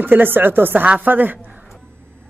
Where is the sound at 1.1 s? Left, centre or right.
Right.